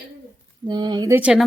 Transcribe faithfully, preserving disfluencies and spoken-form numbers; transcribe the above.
ಇದು ಚೆನ್ನ.